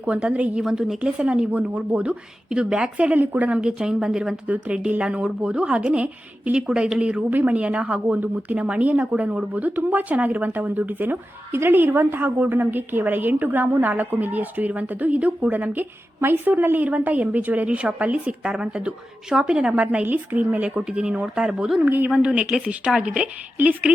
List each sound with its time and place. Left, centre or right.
0.0 s speech: right
0.6 s a woman's voice: centre
1.2 s speech: right
3.6 s a woman's voice: centre
4.4 s a woman's voice: right; by 21.8 s centre
21.8 s a woman's voice: right
22.2 s speech: right